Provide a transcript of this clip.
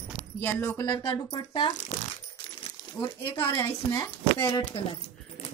Yellow colour का दुपट्टा और एक आ रहा है इसमें पैरेट कलर।